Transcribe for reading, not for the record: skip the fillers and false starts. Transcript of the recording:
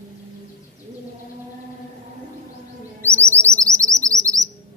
(no speech)